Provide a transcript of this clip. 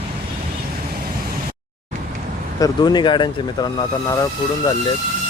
तर दोन्ही गाड्यांचे मित्रांनो आता नारळ फोडून झाले आहेत.